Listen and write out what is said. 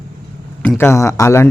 ఇంకా అలాంటి.